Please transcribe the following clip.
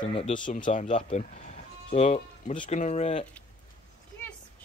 That does sometimes happen. So we're just going to